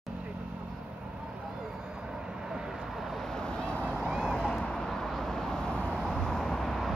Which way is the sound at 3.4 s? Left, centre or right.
Left.